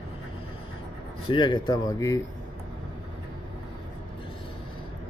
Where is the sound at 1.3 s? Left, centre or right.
Centre.